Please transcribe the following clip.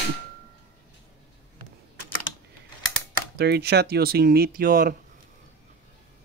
Third shot using Meteor.